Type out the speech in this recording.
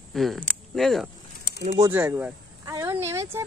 ঠিক আছে, তুমি বোঝো একবার। আর ও নেমেছে।